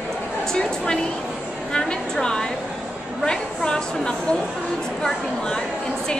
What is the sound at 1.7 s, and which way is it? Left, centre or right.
A woman's voice, centre.